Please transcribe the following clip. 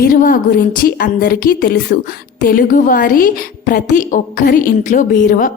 బీరువా గురించి అందరికీ తెలుసు. తెలుగువారి ప్రతి ఒక్కరి ఇంట్లో బీరువా.